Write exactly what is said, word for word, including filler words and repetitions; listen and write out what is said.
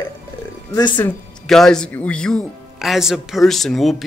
Listen, guys, you as a person will be.